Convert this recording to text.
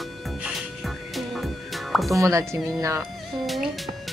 お友達みんな。